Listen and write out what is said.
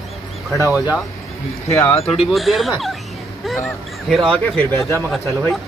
खड़ा हो जा, फिर आ थोड़ी बहुत देर में, हाँ। फिर आके फिर बैठ जा। मैं कहा चल भाई।